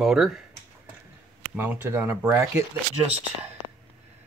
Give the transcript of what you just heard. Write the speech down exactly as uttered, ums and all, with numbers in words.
Motor mounted on a bracket that just